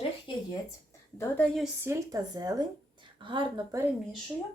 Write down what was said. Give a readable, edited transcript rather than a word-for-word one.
Яєць додаю сіль та зелень, гарно перемішую.